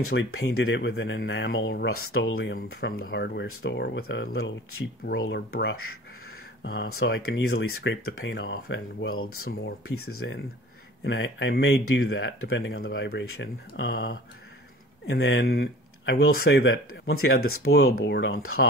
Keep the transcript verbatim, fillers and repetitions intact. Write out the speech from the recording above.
Essentially painted it with an enamel Rustoleum from the hardware store with a little cheap roller brush, uh, so I can easily scrape the paint off and weld some more pieces in. And I, I may do that depending on the vibration. Uh, and then I will say that once you add the spoil board on top,